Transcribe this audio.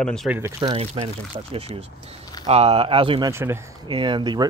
Demonstrated experience managing such issues. As we mentioned in the